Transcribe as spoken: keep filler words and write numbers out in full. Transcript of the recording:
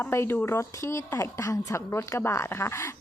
ไปดูรถที่แตกต่างจากรถกระบะนะคะ